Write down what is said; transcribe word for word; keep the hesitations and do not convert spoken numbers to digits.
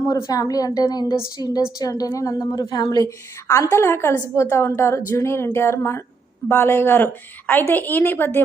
Nandamuri family అంటేనే industry, industry అంటేనే Nandamuri family. అంతలా కలిసిపోతూ ఉంటారు జూనియర్ ఎన్టీఆర్, బాలయ్య గారు. అయితే ఈ నేపథ్యం.